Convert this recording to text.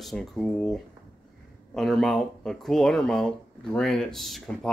Some cool undermount, a cool undermount granite